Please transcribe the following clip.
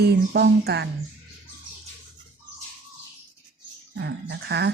นป้องกัน นะคะ